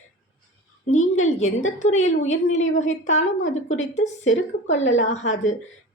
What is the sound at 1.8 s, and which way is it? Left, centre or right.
A woman's voice, left.